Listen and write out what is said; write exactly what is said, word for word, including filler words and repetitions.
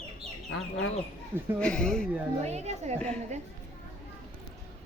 হয়ে গেছে।